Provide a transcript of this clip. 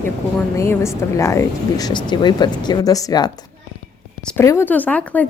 Яку вони виставляють в більшості випадків до свят. З приводу закладів.